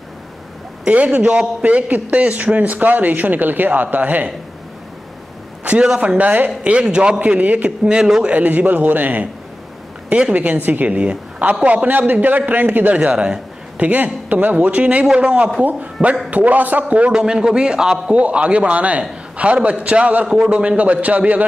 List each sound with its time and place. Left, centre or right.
0.8 s a man's voice: right
5.6 s a sound: right
5.9 s a man's voice: right
7.2 s a man's voice: right
7.9 s a man's voice: centre
8.3 s a man's voice: right
10.3 s a man's voice: right
10.9 s a woman's voice: right
12.9 s a man's voice: centre
17.1 s a man's voice: centre; by 21.5 s right